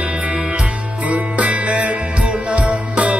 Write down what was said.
Put le